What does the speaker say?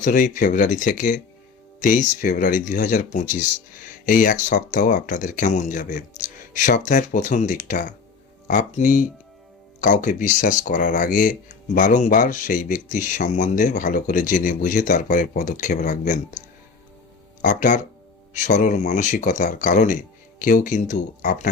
17ই ফেব্রুয়ারি থেকে 23 ফেব্রুয়ারি 2025 এই এক সপ্তাহ আপনাদের কেমন যাবে? সপ্তাহের প্রথম দিকটা আপনি কাউকে বিশ্বাস করার আগে বারংবার সেই ব্যক্তির সম্বন্ধে ভালো করে জেনে বুঝে তারপরে পদক্ষেপ রাখবেন। আপনার সরল মানসিকতার কারণে কেউ কিন্তু আপনাকে